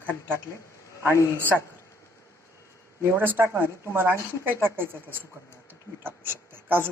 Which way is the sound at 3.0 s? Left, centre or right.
Right.